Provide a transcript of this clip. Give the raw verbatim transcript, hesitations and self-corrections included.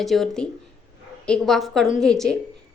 आचेवरती एक वाफ काढून घ्यायचे.